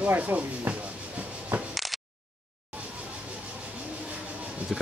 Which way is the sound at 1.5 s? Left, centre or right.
Right.